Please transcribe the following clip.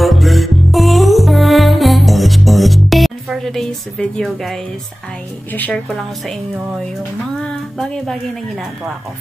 And for today's video guys, ay i-share ko lang sa inyo yung mga bagay-bagay na ginagawa ko.